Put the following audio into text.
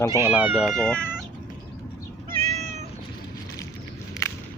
Itong alaga ko.